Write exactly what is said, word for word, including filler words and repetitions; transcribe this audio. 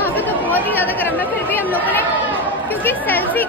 यहाँ पे तो बहुत ही ज़्यादा गर्म है, फिर भी हम लोगों ने क्योंकि सेल्फी।